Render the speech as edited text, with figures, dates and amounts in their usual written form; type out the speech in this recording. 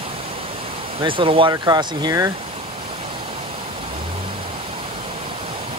Nice little water crossing here.